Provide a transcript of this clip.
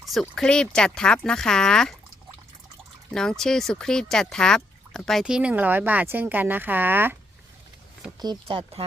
สุครีบจัดทับนะคะ น้องชื่อสุครีบจัดทับเอาไปที่100 บาทเช่นกันนะคะ สุครีบจัดทับ